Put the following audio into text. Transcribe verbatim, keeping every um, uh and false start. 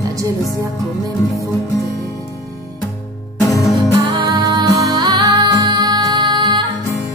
La gelosia come mi fotte. Ah.